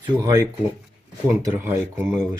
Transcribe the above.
Цю гайку, контргайку ми.